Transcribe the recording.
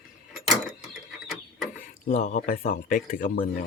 รอเข้าไปสองเป๊กถึงกับมึนเลย